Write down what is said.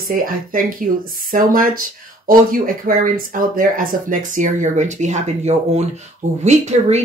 Say I thank you so much. All you Aquarians out there, as of next year, you're going to be having your own weekly reading.